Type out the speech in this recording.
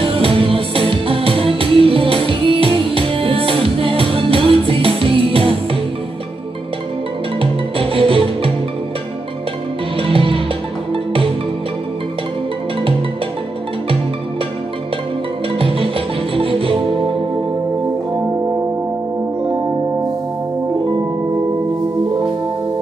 Ela ser a rainha, pensa nela, não dizia.